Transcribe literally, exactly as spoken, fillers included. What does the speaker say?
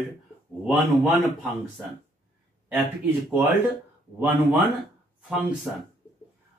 One one function. F is called one one function.